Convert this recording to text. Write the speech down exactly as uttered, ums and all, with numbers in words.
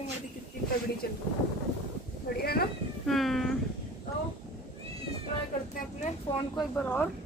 कितनी तगड़ी चल रही है, बढ़िया है ना। हम्म। तो डिस्ट्रॉय करते हैं अपने फ़ोन को एक बार और।